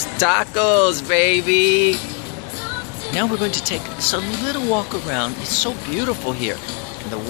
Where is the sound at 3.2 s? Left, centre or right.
Centre.